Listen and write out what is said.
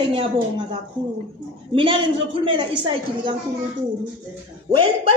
Ngiyabonga kakhulu. Mina-ke ngizokhulumela isayidi likaNkulunkulu.